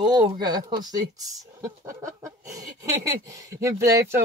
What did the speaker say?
Ogen of zoiets. Je blijft er.